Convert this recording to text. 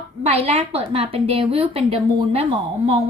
ใบแรกเปิดมาเป็น Devil เป็น The Moon แม่หมอมอง